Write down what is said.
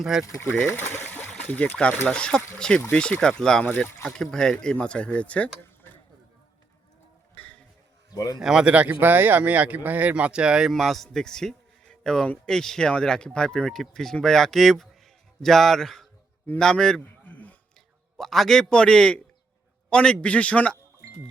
ভাইয়ের পুকুরে এই যে কাতলা, সবচেয়ে বেশি কাতলা আমাদের আকিব ভাইয়ের এই মাচায় হয়েছে। আমাদের আকিব ভাই, আমি আকিব ভাইয়ের মাচায় মাছ দেখছি এবং এই সে আমাদের আকিব ভাই, প্রিমিটিভ ফিশিং ভাই আকিব, যার নামের আগে পরে অনেক বিশেষণ।